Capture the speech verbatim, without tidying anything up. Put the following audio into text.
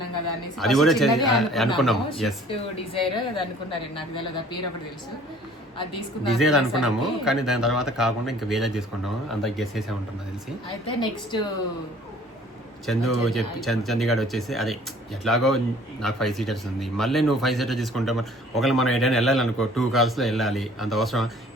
కదా అనేసి అది కూడా చే- చిన్నది ఆ, అనుకున్నాము, yes. Dzire అది అనుకున్నారు, నాకు తెలియదు, ఆ పేరు ఒకటి తెలుసు, అది తీసుకుందాం. డిజైర్ అనుకున్నాము, కానీ దాని తర్వాత కాకుండా ఇంకా వేరే తీసుకున్నాము. అంత గెస్ చేసే ఉంటాం నాకు తెలిసి. అయితే నెక్స్ట్ చందు చెప్పి చందు చందిగాడు వచ్చేసి, అదే ఎట్లాగో నాకు ఫైవ్ సీటర్స్ ఉంది, మళ్ళీ నువ్వు ఫైవ్ సీటర్ తీసుకుంటే మరి ఒకవేళ మనం ఏదైనా వెళ్ళాలనుకో టూ కార్స్లో వెళ్ళాలి, అంత అవసరం.